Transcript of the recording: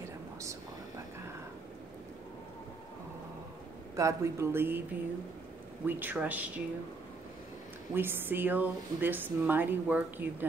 God, we believe you. We trust you. We seal this mighty work you've done.